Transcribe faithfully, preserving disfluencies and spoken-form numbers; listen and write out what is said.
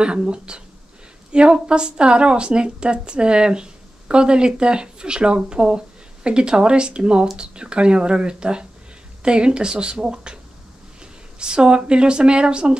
Hemåt. Jag hoppas det här avsnittet eh, gav dig lite förslag på vegetarisk mat du kan göra ute. Det är ju inte så svårt. Så vill du se mer av sånt.